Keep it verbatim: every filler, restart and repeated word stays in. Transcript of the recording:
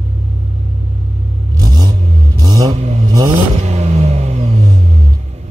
(no speech)